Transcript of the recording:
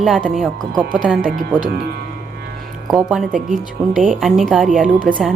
అతని యొక్క గొప్పతనం తగ్గిపోతుంది. కోపాన్ని తగ్గించుకుంటే అన్ని కార్యాలు ప్రశాంతంగా.